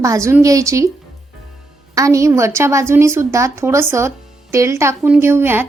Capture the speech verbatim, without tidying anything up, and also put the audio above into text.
भाजून घ्यायची आणि वरच्या बाजूने सुद्धा थोडंसं तेल टाकून घेऊयात.